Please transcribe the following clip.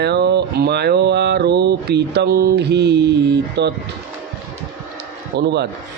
মায়ারোপিতং হি তৎ। অনুবাদ।